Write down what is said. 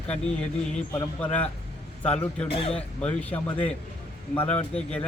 लोकांनी यांनी ही परंपरा चालू ठेवलेली आहे. भविष्यामध्ये मला वाटते गेल्या.